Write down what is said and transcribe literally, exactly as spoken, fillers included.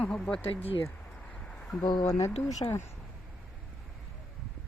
Бо тоді було не дуже.